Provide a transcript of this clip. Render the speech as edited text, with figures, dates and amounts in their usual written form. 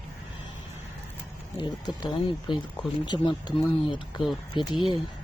எடுத்துட்டேன். இப்போ இது கொஞ்சம் மட்டும்தான் இருக்குது. ஒரு பெரிய.